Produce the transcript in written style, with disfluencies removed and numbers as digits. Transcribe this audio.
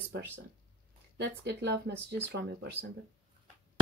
Person. Let's get love messages from your person.